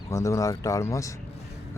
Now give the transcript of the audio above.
ওখানে দেখুন আরেকটা আড় মাছ।